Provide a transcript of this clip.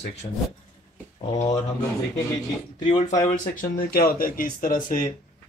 Section में। और हम लोग देखेंगे कि 3 volt 5 volt section में क्या होता है कि इस तरह से।